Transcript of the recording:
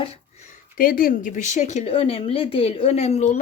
Dediğim gibi şekil önemli değil. Önemli olan